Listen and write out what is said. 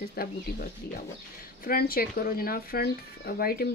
इस तरह बूटी वर्क दिया हुआ। फ्रंट चेक करो जनाब, फ्रंट वाइट।